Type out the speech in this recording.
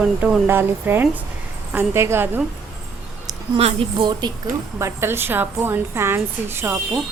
ఉంటూ ఉండాలి ఫ్రెండ్స్. అంతేకాదు మాది బోటిక్, బట్టల shop and fancy shop.